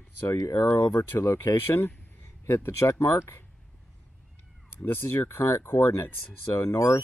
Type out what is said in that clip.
So you arrow over to location, hit the check mark. This is your current coordinates. So north,